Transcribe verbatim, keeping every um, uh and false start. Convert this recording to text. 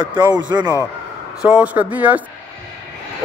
Ausõna, sa oskad nii hästi.